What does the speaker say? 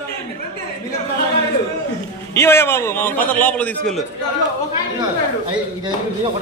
ఇవయ్యా బాబు, మా తొందర లోపల తీసుకెళ్ళు.